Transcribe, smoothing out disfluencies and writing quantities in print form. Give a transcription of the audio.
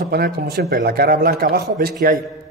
A poner, como siempre, la cara blanca abajo. Veis que hay